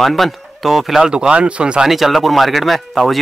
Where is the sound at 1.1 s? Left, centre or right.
Centre.